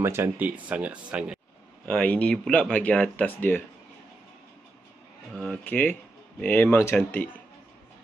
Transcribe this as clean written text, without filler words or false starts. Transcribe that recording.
Cantik sangat-sangat. Ha, ini pula bahagian atas dia. Okey, memang cantik.